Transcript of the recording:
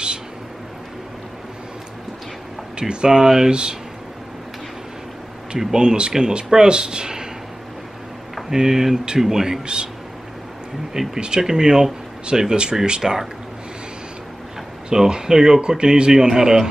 Two thighs, two boneless, skinless breasts, and two wings. 8-piece chicken meal. Save this for your stock. So there you go, quick and easy on how to